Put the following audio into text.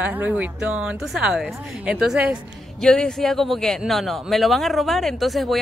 Louis Vuitton, tú sabes. Entonces yo decía como que no, no, me lo van a robar, entonces voy